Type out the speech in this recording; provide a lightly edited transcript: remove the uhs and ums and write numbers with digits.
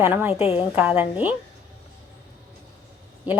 పెనం అయితే ఏం కాదండి. ఇలా.